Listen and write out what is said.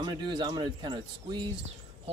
I'm gonna do is I'm gonna kind of squeeze,